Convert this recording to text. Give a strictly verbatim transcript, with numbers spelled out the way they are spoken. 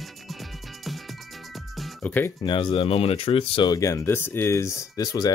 Okay, now's the moment of truth. So again, this is this was